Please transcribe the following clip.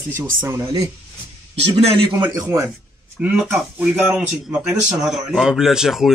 اللي تيوصيونا عليه جبنا لكم الاخوان النقا وال garantie، ما بقيناش تنهضروا عليه. بلاتي أخويا.